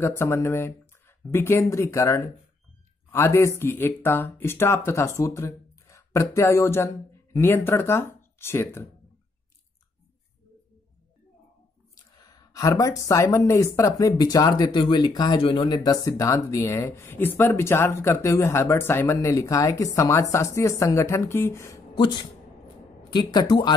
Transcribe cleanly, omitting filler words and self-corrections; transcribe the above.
समन्वय, विकेंद्रीकरण, आदेश की एकता, स्टाफ तथा सूत्र, प्रत्यायोजन, नियंत्रण का क्षेत्र। हर्बर्ट साइमन ने इस पर अपने विचार देते हुए लिखा है, जो इन्होंने 10 सिद्धांत दिए हैं, इस पर विचार करते हुए हर्बर्ट साइमन ने लिखा है कि समाजशास्त्रीय संगठन की कुछ की कटु।